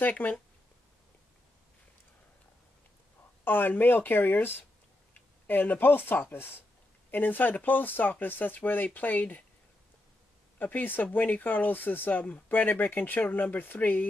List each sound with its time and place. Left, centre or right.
0.0 s speech: left
3.4 s speech: left
10.6 s speech: left